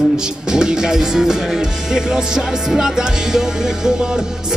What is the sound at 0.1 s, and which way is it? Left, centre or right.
Speech, centre.